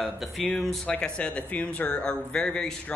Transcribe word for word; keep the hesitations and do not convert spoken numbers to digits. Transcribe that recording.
The fumes, like I said, the fumes are, are very, very strong.